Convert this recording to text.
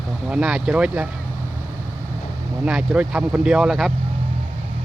หัวหน้าจรดแล้ว หัวหน้าจรดทำคนเดียวแล้วครับ